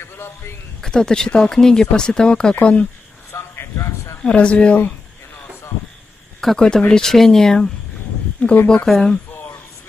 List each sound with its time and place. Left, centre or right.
0.7 s speech: centre
3.5 s a sound: left
4.2 s speech: left
6.4 s speech: centre
8.4 s speech: left
8.8 s speech: centre